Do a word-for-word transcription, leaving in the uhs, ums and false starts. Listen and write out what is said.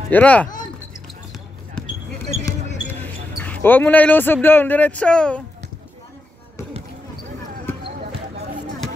Tira. Huwag mo na ilusob doon, diretso.